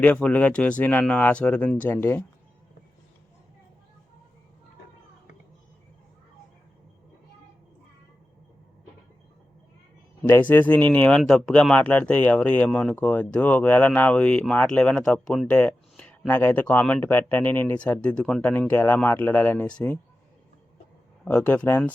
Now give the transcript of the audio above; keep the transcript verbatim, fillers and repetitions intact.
Video ఫుల్గా చూసి నన్ను ఆశీర్వదించండి. దయచేసి నేను ఏమైనా తప్పుగా మాట్లాడితే ఎవరు ఏమనుకోవద్దు. ఒకవేళ నా మాటలు ఏమైనా తప్పు ఉంటే నాకైతే కామెంట్ పెట్టండి, నేను సరిదిద్దుకుంటాను ఇంకా ఎలా మాట్లాడాలనేసి. Okay friends.